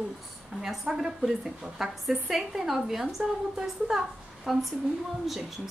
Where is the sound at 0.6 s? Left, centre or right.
Centre.